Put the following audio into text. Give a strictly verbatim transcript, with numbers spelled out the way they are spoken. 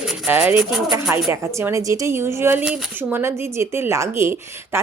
রেটিংটা high দেখাচ্ছে, মানে যেটা ইউজুয়ালি সুমনাদি যেতে লাগে তার।